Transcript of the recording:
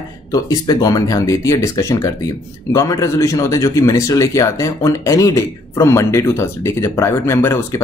तो इस पे गवर्नमेंट ध्यान देती है, डिस्कशन करती है। गवर्नमेंट रेजोल्यूशन होते हैं जो कि मिनिस्टर लेके आते हैं on any day from Monday to Thursday. देखिए जब प्राइवेट मेंबर है उसके पास